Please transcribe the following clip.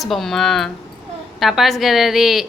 బొమ్మ టపాస్ కదా అది.